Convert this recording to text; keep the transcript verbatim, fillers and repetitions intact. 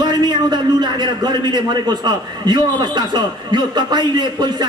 गर्मी आउँदा लु लागेर गर्मीले मरेको छ। यो अवस्था छ। यो तपाईले पैसा।